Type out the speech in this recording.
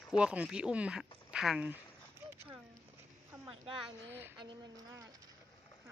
ครัวของพี่อุ้มพัง พังทำไมได้อันนี้มันง่าย